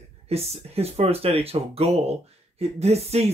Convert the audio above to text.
His first NHL goal this season.